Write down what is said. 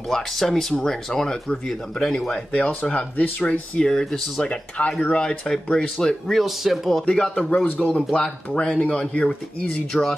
Black, send me some rings. I want to review them. But anyway, they also have this right here. This is like a tiger eye type bracelet. Real simple. They got the rose gold and black branding on here with the easy draw.